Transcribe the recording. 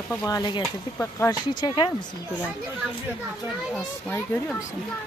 Bu hale getirdik. Bak karşıyı çeker misin Güler? Asmayı görüyor musun?